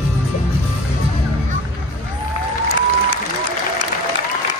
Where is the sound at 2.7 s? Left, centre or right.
Right.